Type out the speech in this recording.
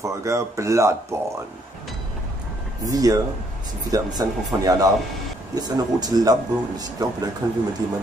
Folge Bloodborne. Wir sind wieder im Zentrum von Yharnam. Hier ist eine rote Lampe und ich glaube, da können wir mit jemandem